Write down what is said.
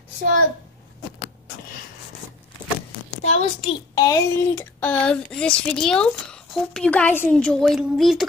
So that was the end of this video. Hope you guys enjoyed. Leave the